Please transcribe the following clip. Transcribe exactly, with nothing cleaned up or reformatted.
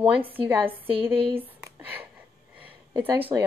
Once you guys see these, it's actually